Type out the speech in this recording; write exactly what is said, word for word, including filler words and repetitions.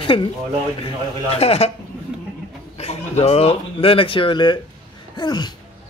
Wala ko, hindi ko na kayo kilala. Joke. Hindi, next year uli.